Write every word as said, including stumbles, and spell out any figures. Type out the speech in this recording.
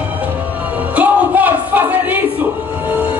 Como podes fazer isso?